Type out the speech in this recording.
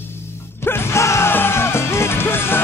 Christmas! It's Christmas!